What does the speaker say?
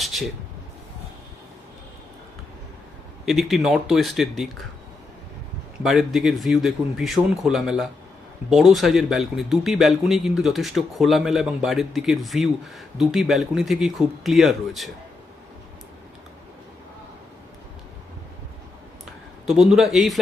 আসছে। এদিকটি নর্থ ওয়েস্টের দিক। বাইরের দিকের ভিউ দেখুন, ভীষণ খোলামেলা, বড় সাইজের ব্যালকনি। দুটি ব্যালকনি কিন্তু যথেষ্ট খোলামেলা এবং বাইরের দিকের ভিউ দুটি ব্যালকনি থেকেই খুব ক্লিয়ার রয়েছে। তো বন্ধুরা, এই